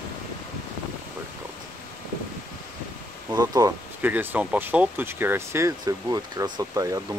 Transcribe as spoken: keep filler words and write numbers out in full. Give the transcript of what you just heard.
Но зато теперь, если он пошел, тучки рассеются и будет красота. Я думаю.